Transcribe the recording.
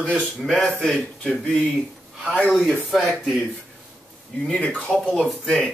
This method to be highly effective, you need a couple of things.